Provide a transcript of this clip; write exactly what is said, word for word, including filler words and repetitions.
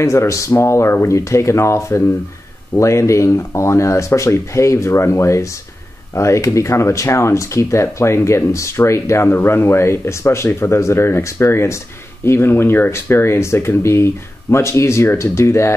Planes that are smaller, when you're taking off and landing on uh, especially paved runways, uh, it can be kind of a challenge to keep that plane getting straight down the runway, especially for those that are inexperienced. Even when you're experienced, it can be much easier to do that.